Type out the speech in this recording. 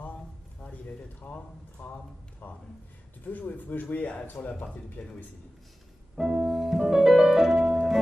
Vous pouvez jouer sur la partie du piano ici.